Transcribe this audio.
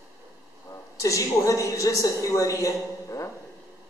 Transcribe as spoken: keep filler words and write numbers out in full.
تجيء هذه الجلسة الحوارية.